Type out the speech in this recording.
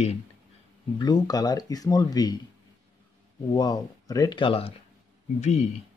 Blue color small b. Wow, red color B.